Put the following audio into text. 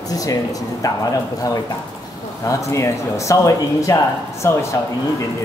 之前其实打麻将不太会打，然后今年有稍微赢一下，稍微小赢一点点。